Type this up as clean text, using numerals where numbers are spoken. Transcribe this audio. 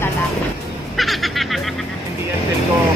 Tala. Hindi yan ko.